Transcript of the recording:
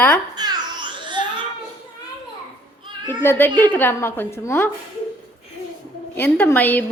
ఇట్లా దగ్గరికి రమ్మా కొంచెము. ఎంతమ్మా ఈ?